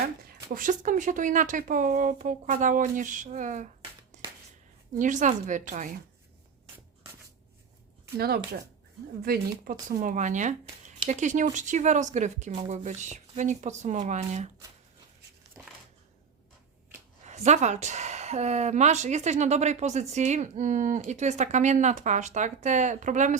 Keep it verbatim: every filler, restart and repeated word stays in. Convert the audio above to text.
Bo wszystko mi się tu inaczej po, poukładało niż, e, niż zazwyczaj. No dobrze. Wynik, podsumowanie. Jakieś nieuczciwe rozgrywki mogły być. Wynik, podsumowanie. Zawalcz. E, Masz, jesteś na dobrej pozycji mm, i tu jest ta kamienna twarz, tak? Te problemy.